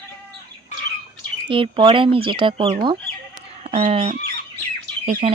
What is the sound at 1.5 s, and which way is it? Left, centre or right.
Speech, right.